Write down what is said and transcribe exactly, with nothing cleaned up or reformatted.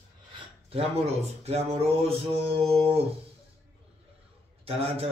Clamoroso, clamoroso. Atalanta.